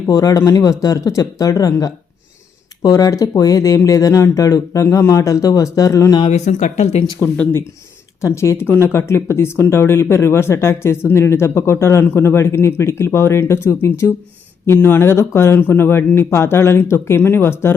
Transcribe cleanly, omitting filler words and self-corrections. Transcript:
పోరాడమని వసుధారతో చెప్తాడు రంగా. పోరాడితే పోయేదేం లేదని అంటాడు. రంగా మాటలతో వసుధారలోని ఆవేశం కట్టలు తెంచుకుంటుంది. తన చేతికి ఉన్న కట్లు ఇప్ప తీసుకుని రౌడీలపై రివర్స్ అటాక్ చేస్తుంది. నిన్ను దెబ్బ కొట్టాలనుకున్న వాడికి నీ పిడికిలి పవర్ ఏంటో చూపించు, నిన్ను అణగదొక్కాలనుకున్న వాడిని పాతాళానికి తొక్కేయమని వసుధార.